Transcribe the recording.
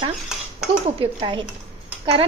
खूप उपयुक्त आहेत, कारण.